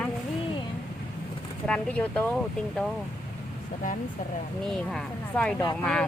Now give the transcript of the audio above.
นี่ สรันก็โยโตติงโต สรันสรัน นี่ค่ะสร้อยดอกหมาก